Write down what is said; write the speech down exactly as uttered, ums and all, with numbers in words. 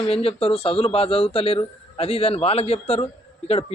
ఏం చెప్తారు? చదువులు బాగా చదువుతలేరు, అది ఇది అని వాళ్ళకి చెప్తారు. ఇక్కడ.